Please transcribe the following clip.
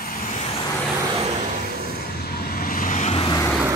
(no speech)